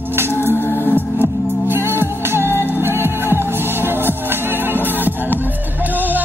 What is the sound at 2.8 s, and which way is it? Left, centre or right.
Music, right.